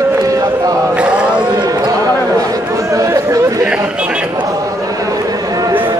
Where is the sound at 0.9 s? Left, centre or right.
Centre.